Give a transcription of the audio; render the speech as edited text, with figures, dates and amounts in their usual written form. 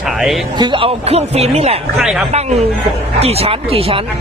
ฉาย คือเอาเครื่องฟิล์มนี่แหละ ใช่ครับ ตั้งกี่ชั้นกี่ชั้น?